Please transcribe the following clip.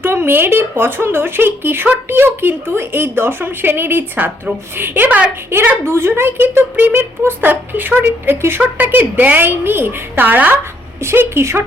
মেয়েরই পছন্দ, সেই কিশোরটিও কিন্তু এই দশম শ্রেণীরই ছাত্র। এবার এরা দুজনাই কিন্তু প্রেমের প্রস্তাব কিশোরটাকে দেয়নি, তারা সেই কিশোর।